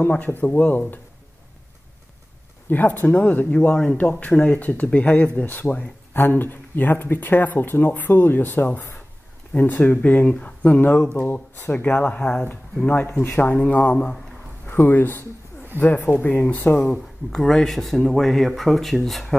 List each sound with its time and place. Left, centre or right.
0.0 s speech: left
2.7 s speech: left
3.7 s speech: centre; by 15.2 s left
15.7 s speech: right
16.2 s speech: left
16.7 s speech: centre